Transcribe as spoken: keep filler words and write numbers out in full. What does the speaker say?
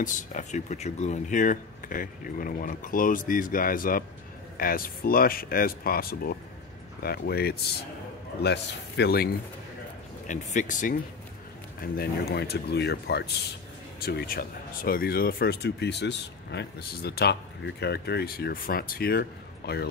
After you put your glue in here, okay, you're gonna wanna close these guys up as flush as possible. That way it's less filling and fixing, and then you're going to glue your parts to each other. So these are the first two pieces, right? This is the top of your character. You see your fronts here, all your